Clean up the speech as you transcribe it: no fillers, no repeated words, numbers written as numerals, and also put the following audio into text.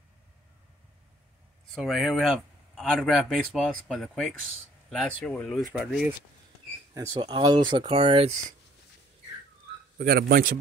So right here we have autographed baseballs by the Quakes last year with Luis Rodriguez. And so all those are cards. We got a bunch of